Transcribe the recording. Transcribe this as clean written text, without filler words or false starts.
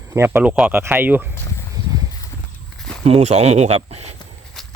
แม่ปลาลูกคอกกับไข่อยู่ หมูสองหมูครับ